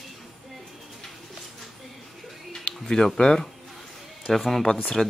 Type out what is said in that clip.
Video player. Telefonul poate să.